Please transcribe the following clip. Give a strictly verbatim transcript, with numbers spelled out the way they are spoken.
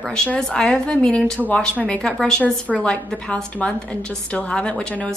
Brushes. I have been meaning to wash my makeup brushes for like the past month and just still haven't, which I know is